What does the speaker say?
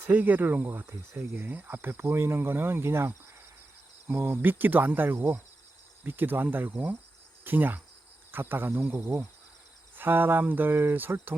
세 개를 놓은 것 같아요. 세 개. 앞에 보이는 거는 그냥 뭐 미끼도 안 달고 그냥 갖다가 놓은 거고, 사람들 설통.